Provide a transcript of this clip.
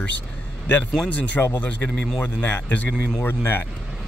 That if one's in trouble, there's going to be more than that. There's going to be more than that.